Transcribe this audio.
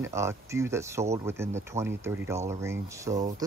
A few that sold within the $20, $30 range. So